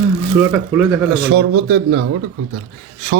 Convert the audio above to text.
চুলাটা খুলে দেখালে ভালো। শরবতের না, ওটা খুলতে না।